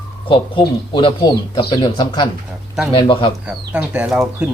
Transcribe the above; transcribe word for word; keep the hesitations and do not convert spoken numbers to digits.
ควบคุมอุณหภูมิก็เป็นเรื่องสำคัญ ครับตั้ง แม่นบ่ครับ ครับตั้งแต่เราขึ้น